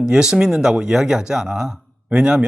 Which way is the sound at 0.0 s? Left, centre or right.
Centre.